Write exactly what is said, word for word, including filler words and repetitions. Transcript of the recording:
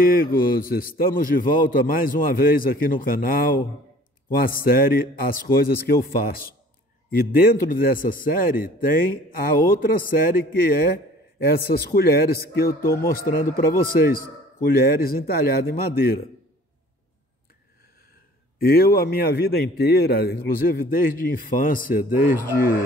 Amigos, estamos de volta mais uma vez aqui no canal com a série As Coisas Que Eu Faço. E dentro dessa série tem a outra série que é essas colheres que eu estou mostrando para vocês, colheres entalhadas em madeira. Eu, a minha vida inteira, inclusive desde a infância, desde